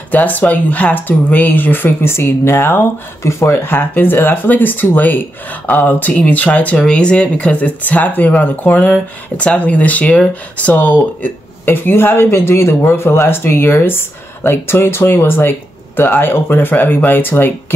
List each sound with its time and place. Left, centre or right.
0.1 s speech: left
3.2 s speech: left
3.6 s speech: left